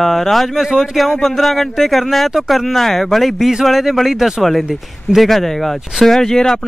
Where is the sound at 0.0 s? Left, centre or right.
Centre.